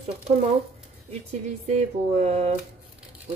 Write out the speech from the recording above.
Sur comment utiliser vos